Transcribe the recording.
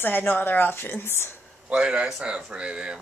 I had no other options. Why did I sign up for an 8 a.m.